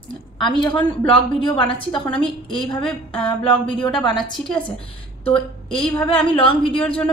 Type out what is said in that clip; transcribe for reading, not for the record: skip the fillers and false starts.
আমি যখন blog video বানাচ্ছি তখন আমি এইভাবে ব্লগ ভিডিওটা বানাচ্ছি, ঠিক আছে। তো এইভাবে আমি লং ভিডিওর জন্য।